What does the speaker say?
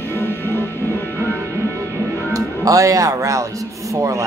Oh yeah, rallies. 4 laps.